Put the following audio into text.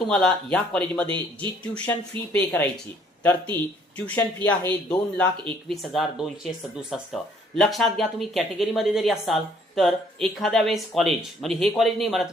तुम्हाला या कॉलेजमध्ये जी ट्युशन फी पे करायची, तर ती ट्युशन फी आहे 2,21,267. लक्षात घ्या, तुम्ही कॅटेगरीमध्ये जरी असाल तर एखाद्या वेळेस कॉलेज, म्हणजे हे कॉलेज नाही म्हणत.